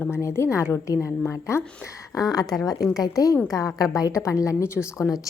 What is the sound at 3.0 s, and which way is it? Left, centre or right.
A woman's voice, left.